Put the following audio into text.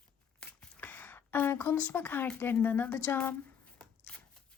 Konuşma kartlarından alacağım.